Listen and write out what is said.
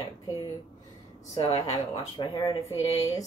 Shampoo, so I haven't washed my hair in a few days.